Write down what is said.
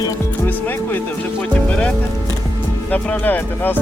Висмикуєте, вже потім берете, направляєте на.